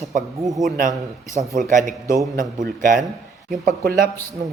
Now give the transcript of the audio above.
Sa pagguho ng isang volcanic dome ng bulkan, yung pag-collapse ng